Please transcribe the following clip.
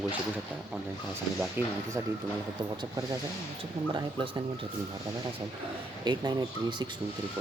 शिकू शकता online class. आणि बाकी माहितीसाठी तुम्हाला फक्त व्हॉट्सअप करायचं असेल, व्हॉट्सअप नंबर आहे +91, जर तुम्ही भारताबाहेर असाल, 89836234.